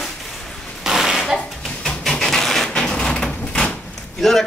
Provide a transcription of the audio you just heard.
इधर।